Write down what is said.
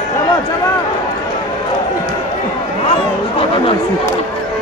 잡아, 잡아.